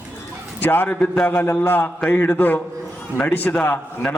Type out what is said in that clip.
ಜಾರಿ ಬಿದ್ದಾಗಲೆಲ್ಲ ಕೈ ಹಿಡಿದು ನಡೆಸಿದ ನೆನಪು.